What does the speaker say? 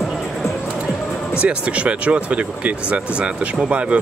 Sziasztok, Svéd Zsolt vagyok a 2017-es Mobile World.